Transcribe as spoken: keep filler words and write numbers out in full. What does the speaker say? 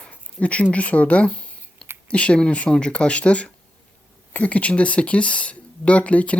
Üçüncü soruda işleminin sonucu kaçtır? Kök içinde sekiz, dört ile ikinin